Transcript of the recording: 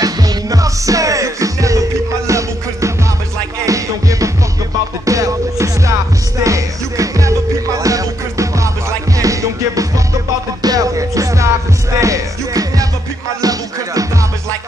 Enough said. You can never peep my level, 'cause the vibe is like air. Don't give a fuck about the devil, so stop and stare. You can never peep my level, 'cause the vibe is like air. Don't give a fuck about the devil, so stop and stare. You can never peep my level, 'cause the vibe is like